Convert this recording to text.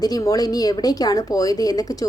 നന്ദിനി മോൾ ഇനി എവിടേക്കാണ് പോയത് എന്നൊക്കെ.